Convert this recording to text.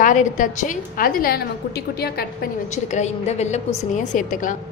Jar எடுத்தாச்சு. அதில் நம்ம குட்டி குட்டியாக கட் பண்ணி வச்சுருக்கிற இந்த வெள்ளை பூசணியை சேர்த்துக்கலாம்.